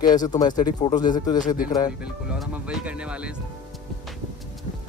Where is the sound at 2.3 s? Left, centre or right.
Centre.